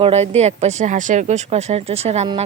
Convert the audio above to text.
কড়াই দিয়ে এক পাশে হাঁসের গোশ কষায় টষায় রান্না।